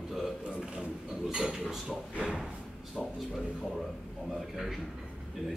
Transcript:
And was said to have stopped the spread of cholera on that occasion in